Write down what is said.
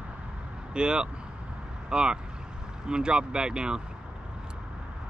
Yeah. All right, I'm gonna drop it back down.